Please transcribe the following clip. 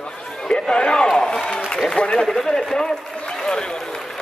Bien, torero. Bien, pone el látigo derecho.